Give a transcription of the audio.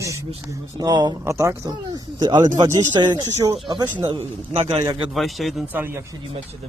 No, a tak to. Ty, ale 21, Krzysiu, a weź nagraj, jak 21 cali, jak siedzi 1,70 m.